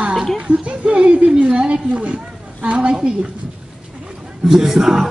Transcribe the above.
Tout de suite, c'est mieux, hein, avec le ouais. Ah, on va essayer. Fiesta.